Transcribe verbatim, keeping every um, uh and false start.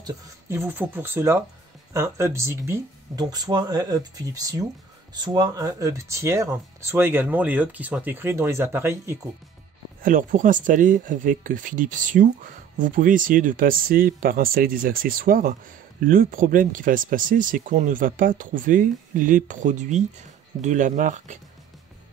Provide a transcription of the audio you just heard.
Il vous faut pour cela un hub Zigbee, donc soit un hub Philips Hue, soit un hub tiers, soit également les hubs qui sont intégrés dans les appareils Echo. Alors pour installer avec Philips Hue, vous pouvez essayer de passer par installer des accessoires. Le problème qui va se passer, c'est qu'on ne va pas trouver les produits de la marque.